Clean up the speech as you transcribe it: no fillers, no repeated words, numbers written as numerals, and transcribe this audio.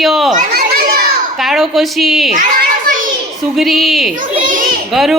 કાળો કોશી, સુગરી, ગરુ.